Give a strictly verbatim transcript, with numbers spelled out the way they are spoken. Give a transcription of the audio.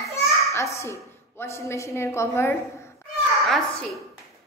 আসছি। ওয়াশিং মেশিনের কভার, আসছি।